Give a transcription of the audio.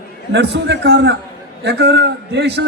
ನಡೆಸುವುದೇ ಕಾರಣ. ಯಾಕಂದ್ರೆ ದೇಶ.